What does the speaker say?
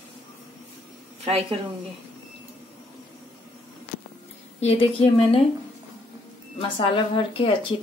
Fry करूंगी। ये देखिए मैंने मसाला भर के अच्छी